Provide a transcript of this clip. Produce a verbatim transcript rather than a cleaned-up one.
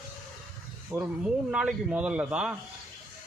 ஒரு மூணு நாளைக்கு முதல்ல தான்.